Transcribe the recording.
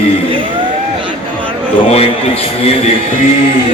তোমায় একটু ছুঁয়ে দেখি।